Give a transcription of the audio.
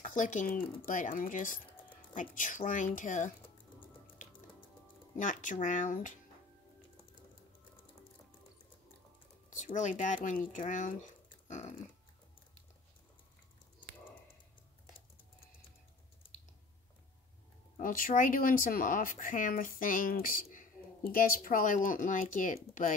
Clicking, but I'm just like trying to not drown. It's really bad when you drown. I'll try doing some off-camera things. You guys probably won't like it, but.